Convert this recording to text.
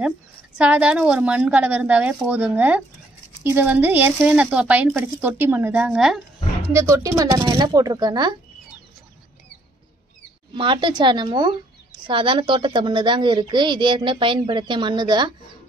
சாதாரண ஒரு மண் கலவை இருந்தாவே போதுங்க. இதை வந்து ஏற்கனவே நான் பயன்படுத்தி தொட்டி மண்ணு தாங்க. இந்த தொட்டி மண்ணில் நான் என்ன போட்டிருக்கேன்னா மாட்டுச்சாணமும் சாதாரண தோட்டத்தை மண்ணு தாங்க இருக்குது. இது ஏற்கனவே பயன்படுத்திய மண்ணு தான்.